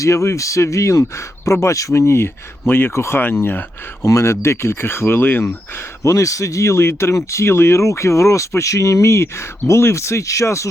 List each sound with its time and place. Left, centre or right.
0.0 s speech: left
4.0 s speech: left
6.0 s speech: left